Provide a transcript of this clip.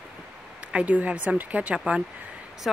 I do have some to catch up on. So